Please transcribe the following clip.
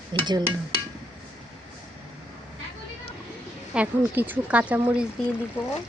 এই জন্য। এখন কিছু কাঁচামরিচ দিয়ে দিব।